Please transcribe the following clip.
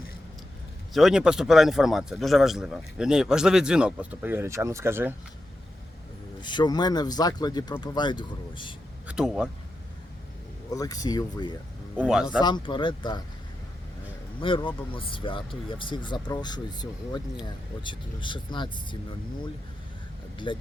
Сьогодні поступила інформація, дуже важлива. Вірні, важливий дзвінок поступив, Ігорич, а ну скажи. Що в мене в закладі пропивають гроші. Хто? Олексію, ви. У вас, да? Насамперед, так. Ми робимо свято. Я всіх запрошую сьогодні о 16:00 для.